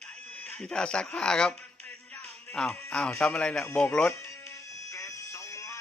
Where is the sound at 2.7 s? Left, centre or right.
Centre.